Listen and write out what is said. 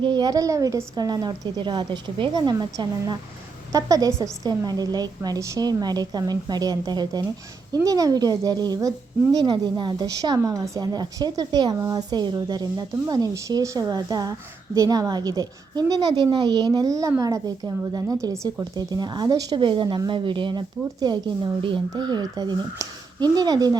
ಯಾರೆಲ್ಲ ವೀಡಿಯೋಸ್ಗಳನ್ನ ನೋಡ್ತಿದ್ದೀರೋ ಆದಷ್ಟು ಬೇಗ ನಮ್ಮ ಚಾನಲ್ನ ತಪ್ಪದೇ ಸಬ್ಸ್ಕ್ರೈಬ್ ಮಾಡಿ, ಲೈಕ್ ಮಾಡಿ, ಶೇರ್ ಮಾಡಿ, ಕಮೆಂಟ್ ಮಾಡಿ ಅಂತ ಹೇಳ್ತೇನೆ. ಇಂದಿನ ವಿಡಿಯೋದಲ್ಲಿ ಇಂದಿನ ದಿನ ದರ್ಶ ಅಮಾವಾಸ್ಯೆ ಅಂದರೆ ಅಕ್ಷಯ ತೃತೀಯ ಅಮಾವಾಸ್ಯೆ ಇರುವುದರಿಂದ ತುಂಬಾ ವಿಶೇಷವಾದ ದಿನವಾಗಿದೆ. ಇಂದಿನ ದಿನ ಏನೆಲ್ಲ ಮಾಡಬೇಕು ಎಂಬುದನ್ನು ತಿಳಿಸಿಕೊಡ್ತಾ ಇದ್ದೀನಿ. ಆದಷ್ಟು ಬೇಗ ನಮ್ಮ ವಿಡಿಯೋನ ಪೂರ್ತಿಯಾಗಿ ನೋಡಿ ಅಂತ ಹೇಳ್ತಾ ಇದ್ದೀನಿ. ಇಂದಿನ ದಿನ.